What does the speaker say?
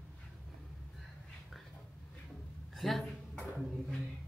Ya.